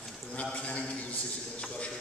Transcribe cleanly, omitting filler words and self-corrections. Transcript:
We're not planning to use this against Russia.